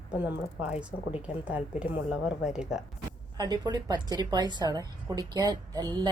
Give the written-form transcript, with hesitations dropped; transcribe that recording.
അപ്പം നമ്മൾ പായസം കുടിക്കാൻ താല്പര്യമുള്ളവർ വരിക. അടിപൊളി പച്ചരി പായസമാണ്, കുടിക്കാൻ.